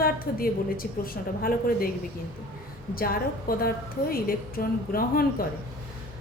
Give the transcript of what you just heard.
পদার্থ দিয়ে বলেছি প্রশ্নটা, ভালো করে দেখবে কিন্তু। জারক পদার্থ ইলেকট্রন গ্রহণ করে।